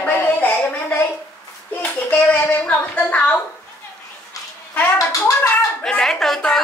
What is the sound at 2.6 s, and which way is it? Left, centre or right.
Speech, centre.